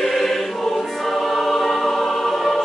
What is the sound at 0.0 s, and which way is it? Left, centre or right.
Choir, centre.